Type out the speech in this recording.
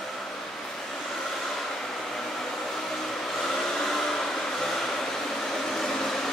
(no speech)